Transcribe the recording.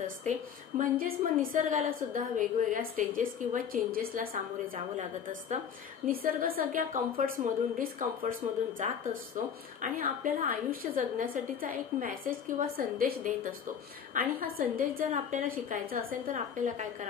असते. म्हणजेच मग निसर्गाला सुद्धा वेगवेगळ्या स्टेजेस किंवा चेंजेसला सामोरे जावं लागत असतं. निसर्ग सगळ्या कम्फर्ट्समधून, डिस्कम्फर्ट्समधून जात असतो आणि आपल्याला आयुष्य जगण्यासाठीचा एक मेसेज किंवा संदेश देत असतो. आणि हा संदेश जर आपल्याला शिकायचा असेल तर आपल्याला काय करावं?